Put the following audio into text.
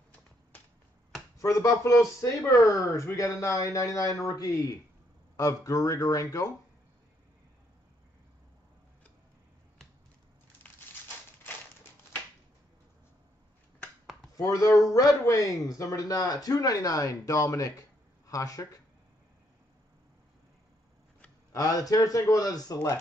For the Buffalo Sabres, we got a 9.99 rookie of Grigorenko. For the Red Wings, number 299, Dominik Hasek. The Tarasenko is a select.